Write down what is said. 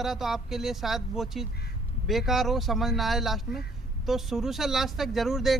तो आपके लिए शायद वो चीज़ बेकार हो, समझ ना आए लास्ट में, तो शुरू से लास्ट तक ज़रूर देख।